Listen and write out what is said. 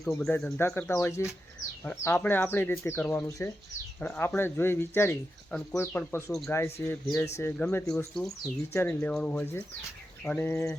તો બધા ધંધા કરતા હોય છે અને આપણે આપણી રીતે કરવાનું છે. અને આપણે જોઈ વિચારી અને કોઈ પણ પશુ, ગાય છે, ભેંસ છે, ગમે તે વસ્તુ વિચારીને લેવાનું હોય છે. અને.